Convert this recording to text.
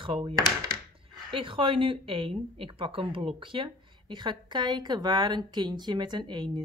Gooien. Ik gooi nu 1. Ik pak een blokje. Ik ga kijken waar een kindje met een 1